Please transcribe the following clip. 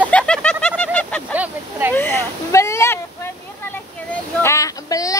Ya me extrañaba. Black. Después Mirna les quedé yo. Ah, Black.